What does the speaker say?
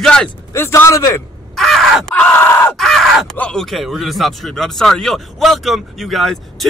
Guys, it's Donovan! Oh, okay, we're gonna stop screaming. I'm sorry. Yo, welcome, you guys, to